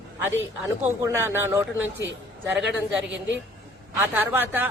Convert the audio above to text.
అది అనుకోకుండా నా నోటి నుంచి జరగడం జరిగింది. ఆ తర్వాత.